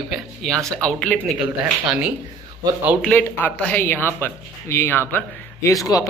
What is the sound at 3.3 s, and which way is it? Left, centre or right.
Speech, left.